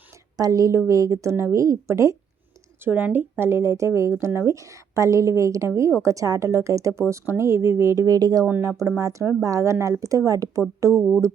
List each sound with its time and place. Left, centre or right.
0.3 s a woman's voice: right
2.8 s a woman's voice: right
8.0 s speech: right
9.0 s a woman's voice: right